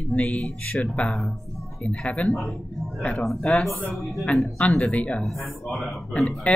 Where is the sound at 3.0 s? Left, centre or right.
Centre.